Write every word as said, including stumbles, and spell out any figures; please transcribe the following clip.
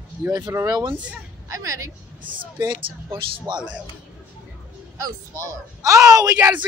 You ready for the real ones? I'm ready. Spit or swallow? Oh, swallow. Oh, we got a